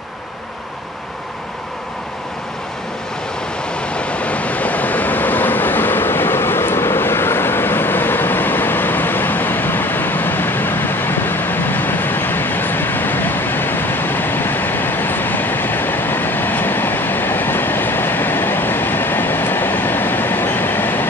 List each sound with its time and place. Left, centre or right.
3.9 s waves: left